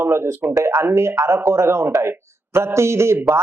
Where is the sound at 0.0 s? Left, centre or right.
Right.